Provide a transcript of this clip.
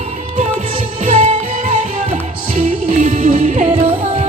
꽃이 될래요. 싶은 대로.